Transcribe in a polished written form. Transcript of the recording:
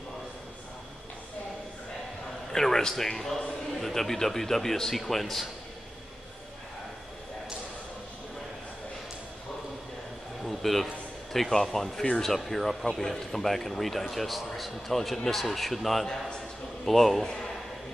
Interesting, the WWW sequence. A little bit of takeoff on fears up here. I'll probably have to come back and redigest this. Intelligent missiles should not blow.